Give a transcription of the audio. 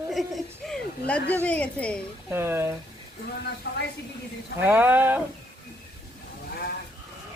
লজ্জা পেয়ে গেছে। হ্যাঁ হ্যাঁ।